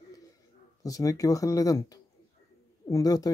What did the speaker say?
Entonces no hay que bajarle tanto. Un dedo está bien.